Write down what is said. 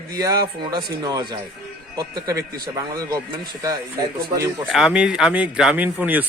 দিয়া 15টা সিম নেওয়া যায় প্রত্যেকটা ব্যক্তি, বাংলাদেশ গভর্নমেন্ট সেটা নিয়ম করছে। আমি গ্রামীণ ফোন ইউজ।